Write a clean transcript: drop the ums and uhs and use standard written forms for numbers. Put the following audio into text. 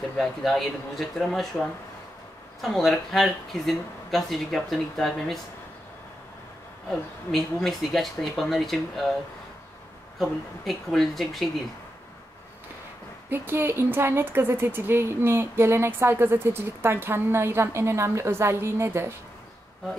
Belki daha yerini bulacaktır ama şu an tam olarak herkesin gazetecilik yaptığını iddia etmemiz bu mesleği gerçekten yapanlar için pek kabul edilecek bir şey değil. Peki internet gazeteciliğini geleneksel gazetecilikten kendine ayıran en önemli özelliği nedir?